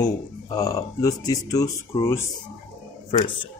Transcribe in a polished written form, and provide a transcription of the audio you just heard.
Loose these two screws first.